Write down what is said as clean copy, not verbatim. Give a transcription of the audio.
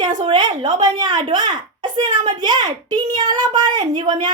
ဆိုတဲ့ လောဘများအတွက် အစဉ်အလာမပြတ် တည်နေရာလှပတဲ့ မြေကွက်များ။